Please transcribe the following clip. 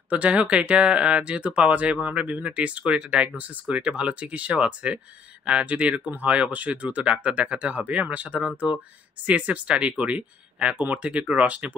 তো যাই হোক, এটা যেহেতু পাওয়া যায় এবং আমরা বিভিন্ন টেস্ট করে এটা ডায়াগনোসিস করি, এটা ভালো চিকিৎসাও আছে। যদি এরকম হয় অবশ্যই দ্রুত ডাক্তার দেখাতে হবে। আমরা সাধারণত সিএসএফ স্টাডি করি, কোমর থেকে একটু রস নিয়ে।